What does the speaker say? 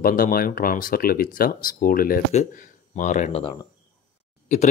നിർബന്ധമായും ട്രാൻസ്ഫർ ലഭിച്ച സ്കൂളിലേക്ക് മാറേണ്ടതാണ്.